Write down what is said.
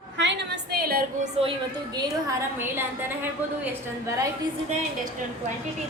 Hi, ನಮಸ್ತೆ ಎಲ್ಲರಿಗೂ. So ಇವತ್ತು ಗೇರು ಹಾರ ಮೇಳ ಅಂತಾನೆ ಹೇಳ್ಬೋದು. ಎಷ್ಟೊಂದು ವೆರೈಟೀಸ್ ಇದೆ ಆ್ಯಂಡ್ ಎಷ್ಟೊಂದು ಕ್ವಾಂಟಿಟಿ.